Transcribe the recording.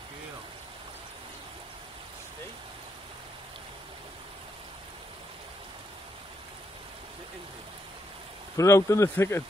Girl. Stay. Sit in here. Put it out in the thicket.